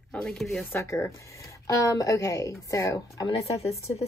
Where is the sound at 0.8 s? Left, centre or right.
Left.